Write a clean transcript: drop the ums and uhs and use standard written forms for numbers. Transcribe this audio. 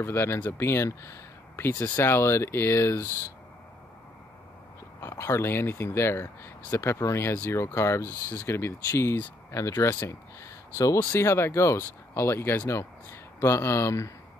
That ends up being. Pizza salad is hardly anything there because the pepperoni has zero carbs. It's just going to be the cheese and the dressing. So we'll see how that goes. I'll let you guys know. But